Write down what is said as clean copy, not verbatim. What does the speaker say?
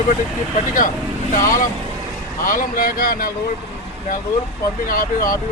పట్టిక అంటే ఆలం లేక నెల రోజులు పంపింగ్ ఆపి.